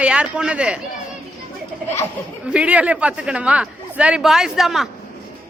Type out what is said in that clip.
யார் போனது? வீடியோல பாத்துக்கணுமா? சரி, பாய்ஸ் தாம்மா.